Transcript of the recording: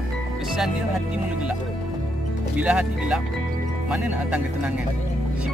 Kesan dia hati mula gelap. Bila hati gelap, mana nak datang ketenangan?